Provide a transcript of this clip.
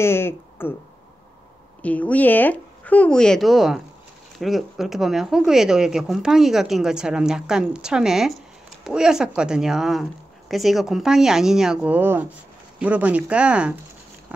이 위에 흙 위에도 이렇게 보면 흙 위에도 이렇게 곰팡이가 낀 것처럼 약간 처음에 뿌였었거든요. 그래서 이거 곰팡이 아니냐고 물어보니까.